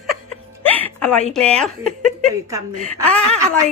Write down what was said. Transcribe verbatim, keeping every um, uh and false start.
อร่อยอีกแล้ว เอาอีกคำหนึ่ง อ่าอร่อย。